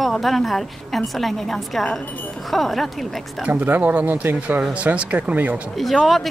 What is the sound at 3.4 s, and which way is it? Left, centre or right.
Speech, centre.